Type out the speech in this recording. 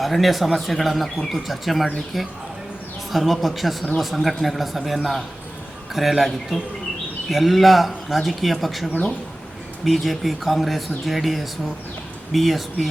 ಅರಣ್ಯ ಸಮಸ್ಯೆಗಳನ್ನು ಕುರಿತು ಚರ್ಚೆ ಮಾಡಲಿಕ್ಕೆ ಸರ್ವಪಕ್ಷ ಸರ್ವ ಸಂಘಟನೆಗಳ ಸಭೆಯನ್ನು ಕರೆಯಲಾಗಿತ್ತು. ಎಲ್ಲ ರಾಜಕೀಯ ಪಕ್ಷಗಳು, BJP, Congress, JDS, BSP.